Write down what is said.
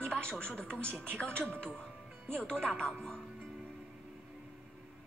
你把手术的风险提高这么多，你有多大把握？